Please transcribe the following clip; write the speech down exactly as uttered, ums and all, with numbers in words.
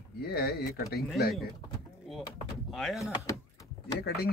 ये है, ये कटिंग लायक है। वो आया ना। ये कटिंग।